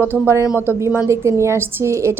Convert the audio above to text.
প্রথমবারের মতো বিমান দেখতে নিয়ে আসছি। এটা।